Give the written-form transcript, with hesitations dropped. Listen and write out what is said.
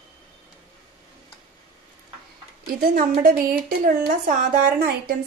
ഇത് നമ്മുടെ വീട്ടിലുള്ള സാധാരണ ഐറ്റംസ്.